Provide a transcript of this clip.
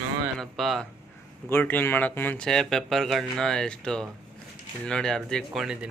ಏನಪ್ಪ, ಗೂಡು ಕ್ಲೀನ್ ಮಾಡೋಕ್ಕೆ ಮುಂಚೆ ಪೆಪ್ಪರ್ಗಳನ್ನ ಎಷ್ಟು ಇಲ್ಲಿ ನೋಡಿ ಅರ್ಧ ಇಟ್ಕೊಂಡಿದ್ದೀನಿ.